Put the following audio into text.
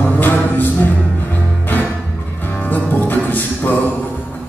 Amusement, n'importe quel support.